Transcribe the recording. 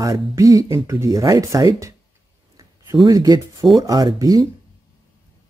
RB into the right side. So we will get 4RB.